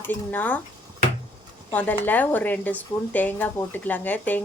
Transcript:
பார்த்திங்கன்னா முதல்ல ஒரு 2 ஸ்பூன் தேங்காய் போட்டுக்கலாங்க.